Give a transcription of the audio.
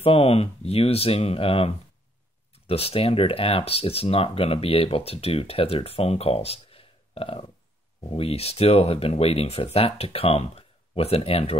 Phone using the standard apps, it's not going to be able to do tethered phone calls. We still have been waiting for that to come with an Android.